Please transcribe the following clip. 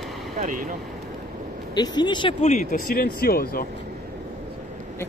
Carino. E finisce pulito, silenzioso. E